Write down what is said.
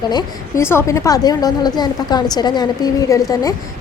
ഈ സോപ്പിന് പതയുണ്ടോ എന്നുള്ളത് ഞാനിപ്പോൾ കാണിച്ചു തരാം. ഞാനിപ്പോൾ ഈ വീഡിയോയിൽ തന്നെ.